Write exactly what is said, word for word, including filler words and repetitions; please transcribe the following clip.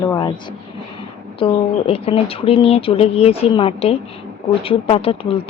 আজ। তো এখানে ঝুড়ি নিয়ে চলে গিয়েছি মাঠে কচুর পাতা তুলতে।